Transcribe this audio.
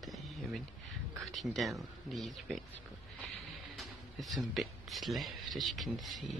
I've been cutting down these bits, but there's some bits left, as you can see.